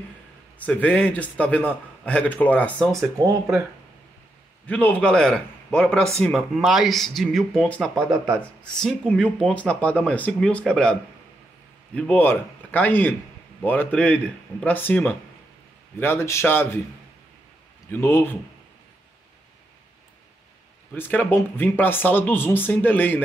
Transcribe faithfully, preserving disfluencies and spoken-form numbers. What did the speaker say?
Você vende, você tá vendo a, a regra de coloração, você compra. De novo, galera, bora pra cima. Mais de mil pontos na parte da tarde. cinco mil pontos na parte da manhã. cinco mil quebrados. E bora, tá caindo. Bora, trader. Vamos pra cima. Virada de chave. De novo. Por isso que era bom vir pra sala do Zoom sem delay, né?